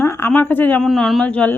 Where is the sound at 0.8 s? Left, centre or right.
Centre.